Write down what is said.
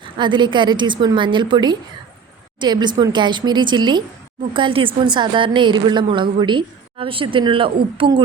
അതിലേക്ക് 1/2 ടീസ്പൂൺ മഞ്ഞൾപ്പൊടി, table spoon Kashmiri chilli, 3/4 teaspoon സാധാരണ എരിവുള്ള മുളക് പൊടി, ആവശ്യത്തിനുള്ള ഉപ്പും.